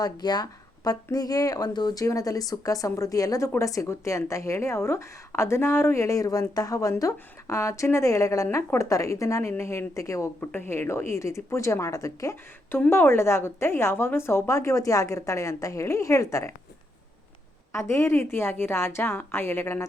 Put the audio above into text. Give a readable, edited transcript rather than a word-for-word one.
ಭಾಗ್ಯ, ಪತ್ನಿಗೆ ಒಂದು ಜೀವನದಲ್ಲಿ ಸುಖ ಸಮೃದ್ಧಿ ಎಲ್ಲದೂ ಕೂಡ ಸಿಗುತ್ತೆ ಅಂತ ಹೇಳಿ ಅವರು 16 ಎಳೆ ಇರುವಂತಹ ಒಂದು ಚಿನ್ನದ ಎಳೆಗಳನ್ನು ಕೊಡ್ತಾರೆ. ಇದನ್ನು ನಿನ್ನ ಹೆಂಡತಿಗೆ ಹೋಗ್ಬಿಟ್ಟು ಹೇಳು, ಈ ರೀತಿ ಪೂಜೆ ಮಾಡೋದಕ್ಕೆ ತುಂಬ ಒಳ್ಳೆಯದಾಗುತ್ತೆ, ಯಾವಾಗಲೂ ಸೌಭಾಗ್ಯವತಿ ಆಗಿರ್ತಾಳೆ ಅಂತ ಹೇಳಿ ಹೇಳ್ತಾರೆ. ಅದೇ ರೀತಿಯಾಗಿ ರಾಜ ಆ ಎಳೆಗಳನ್ನು.